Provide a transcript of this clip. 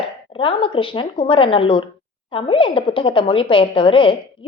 ராமகிருஷ்ணன் குமரநல்லூர். தமிழ் இந்த புத்தகத்தை மொழிபெயர்த்தவர்.